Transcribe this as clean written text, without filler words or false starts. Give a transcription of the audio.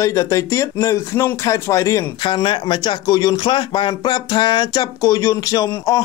ទៃទៀតនៅក្នុងខេត្តស្វាយរៀង ខណៈម្ចាស់គោយន្តខ្លះបានប្រាប់ថាចាប់គោយន្តខ្ញុំអស់។